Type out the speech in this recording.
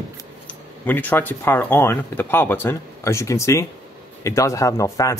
When you try to power on with the power button, as you can see, it does have no fan.